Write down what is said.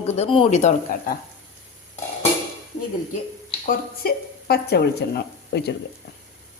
നമുക്കിത് മൂടി തുറക്കാം കേട്ടോ. ഇനി ഇതിലേക്ക് കുറച്ച് പച്ച വെളിച്ചെണ്ണ ഒഴിച്ചെടുക്കുക.